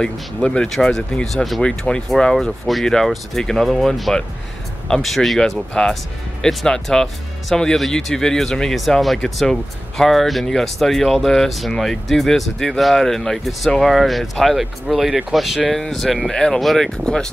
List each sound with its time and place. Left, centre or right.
0.0 s speech: centre
0.9 s speech: centre
1.6 s speech: centre
16.3 s speech: centre